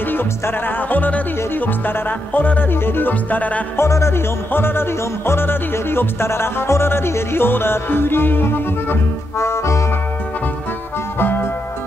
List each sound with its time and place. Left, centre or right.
0.1 s music: left
2.7 s music: left
3.7 s music: left
4.5 s music: left
9.4 s music: left
11.1 s music: left